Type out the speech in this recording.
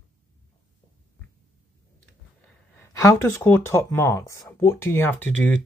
How to score top marks? What do you have to do